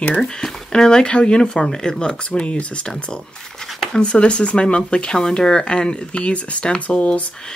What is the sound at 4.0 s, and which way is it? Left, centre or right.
Speech, left.